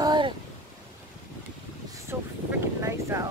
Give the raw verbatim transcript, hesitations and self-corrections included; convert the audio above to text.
God. It's so freaking nice out.